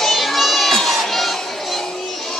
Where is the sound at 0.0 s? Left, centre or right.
Centre.